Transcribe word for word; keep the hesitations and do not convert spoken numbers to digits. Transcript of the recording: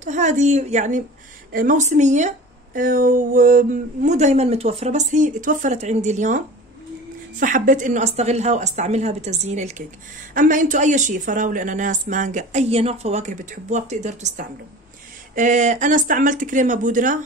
هذه يعني موسمية ومو دايما متوفرة، بس هي توفرت عندي اليوم فحبيت انه استغلها واستعملها بتزيين الكيك. اما انتوا اي شيء، فراولة، اناناس، مانجا، اي نوع فواكه بتحبوها بتقدروا تستعملوه. أنا استعملت كريمة بودرة.